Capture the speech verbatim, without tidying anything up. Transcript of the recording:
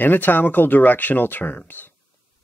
Anatomical directional terms.